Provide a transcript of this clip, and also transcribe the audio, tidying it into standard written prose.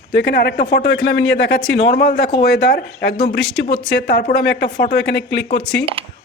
তো এখানে আরেকটা ফটো এখানে আমি নিয়ে দেখাচ্ছি। নর্মাল দেখো ওয়েদার, একদম বৃষ্টি পড়ছে, তারপর আমি একটা ফটো এখানে ক্লিক করছি।